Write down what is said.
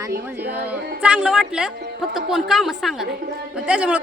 आणि म्हणजे चांगलं वाटलं, फक्त कोण कामच सांगा नाही, त्याच्यामुळे.